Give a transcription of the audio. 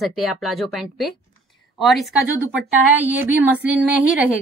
सकते हैं आप प्लाजो पैंट पे। और इसका जो दुपट्टा है ये भी मसलिन में ही रहेगा।